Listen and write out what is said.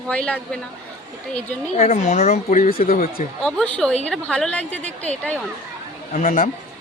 ভয় লাগবে না, এটা এই জন্যই। একটা মনোরম পরিবেশে তো হচ্ছে। অবশ্যই এটা ভালো লাগছে দেখতে, এটাই অনেক। আপনার নাম?